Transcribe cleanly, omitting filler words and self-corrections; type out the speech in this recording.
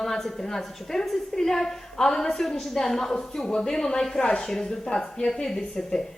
12, 13, 14 стріляють. Але на сьогоднішній день, на ось цю годину, найкращий результат з 50.